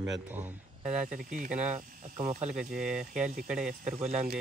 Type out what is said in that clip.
دا چل کېږي که نه، کومو خلکو چې خیال دې کړی سترګو لاندې.